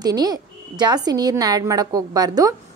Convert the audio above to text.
ಜಾಸ್ತಿ ನೀರನ್ನ ಆ್ಯಡ್ ಮಾಡೋಕ್ಕೆ ಹೋಗಬಾರ್ದು.